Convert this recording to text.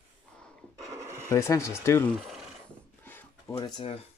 But essentially it's doodling. But it's a.